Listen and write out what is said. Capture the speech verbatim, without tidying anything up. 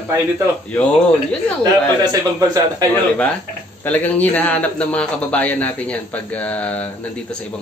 Tayo nito. Yun, yun lang. Dapat nasa ibang bansa tayo. Oh, di ba? Talagang hinahanap ng mga kababayan natin yan pag ah, nandito sa ibang